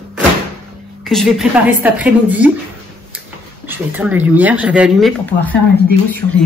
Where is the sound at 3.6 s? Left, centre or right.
Centre.